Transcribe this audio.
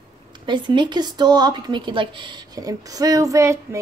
Basically make a store up, you can make it like, you can improve it,